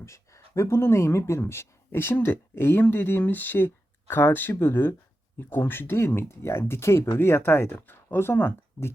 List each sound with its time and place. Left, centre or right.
0.0 s speech: left